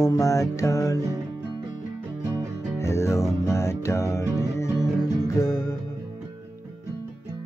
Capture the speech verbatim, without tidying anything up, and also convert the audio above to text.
My darling, hello, my darling girl.